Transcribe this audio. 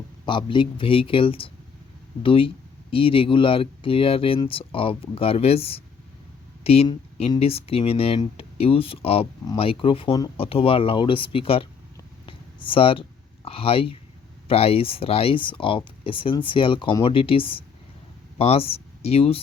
Public vehicles. 2, irregular clearance of garbage. 3, indiscriminate use of microphone অথবা loud speaker. 4, high price rise of essential commodities. 5, use.